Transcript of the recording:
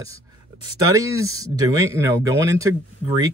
Studies doing, going into Greek.